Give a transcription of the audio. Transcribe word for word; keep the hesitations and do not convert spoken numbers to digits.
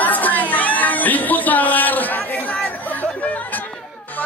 Diputar.